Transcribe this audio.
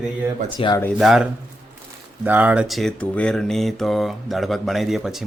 દઈએ. પછી આ રહી દાળ. દાળ છે તુવેરની, તો દાળ ભાત બનાવી દઈએ પછી.